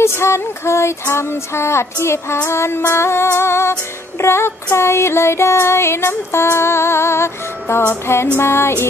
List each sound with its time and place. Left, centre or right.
0.0 s music: left